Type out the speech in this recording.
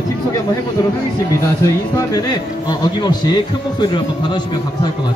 팀 소개 한번 해보도록 하겠습니다. 저희 인사하면은 어김없이 큰 목소리를 한번 받아주시면 감사할 것 같아요.